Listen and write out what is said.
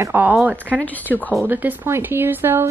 At all. It's kind of just too cold at this point to use those.